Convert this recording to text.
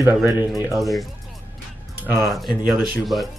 I read it in the other shoe, but.